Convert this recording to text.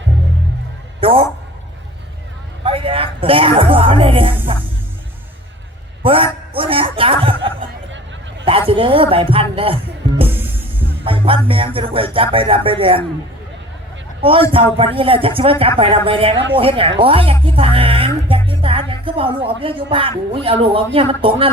โจ๊ก ใบแดง แดง หัวมันได้แดง เปิด โอ้ยแม่จับ ตาสิเด้อใบพันเด้อ ใบพันแมงจะลูกเอ้ยจับใบดำใบแดง โอ้ยเท่าปานนี้แล้วจักสิว่าจับใบดำใบแดงแล้วโมเฮ็ดหยัง โอ้ยอยากกินทหาร อยากติดทหารหยังคือบ่เอาลูกเอาเมียอยู่บ้าน อุ้ยเอาลูกเอาเมียมันตกน